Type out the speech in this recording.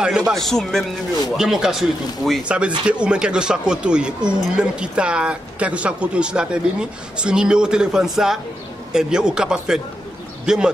Sou menm nimewo a. Gen MonCash sou li tou. Wi. Sa vle di ke ou menm kèlkeswa kote ou ye, ou menm ki ta, kèlkeswa kote ou ye sou latè beni, sou nimewo telefòn sa, ebyen ou kapab fè demann.